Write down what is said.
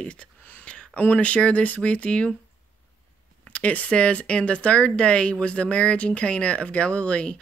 I want to share this with you. It says, "And the third day was the marriage in Cana of Galilee.